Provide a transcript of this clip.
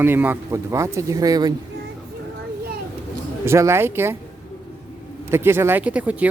Мак по 20 гривень. Желейки. Такі желейки ти хотів?